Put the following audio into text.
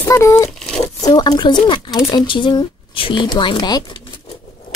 Started! So I'm closing my eyes and choosing 3 blind bags.